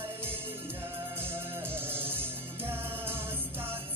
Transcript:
Не.